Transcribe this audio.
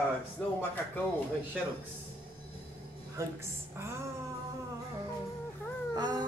Senão o macacão Rancherox. Hanks. Ah.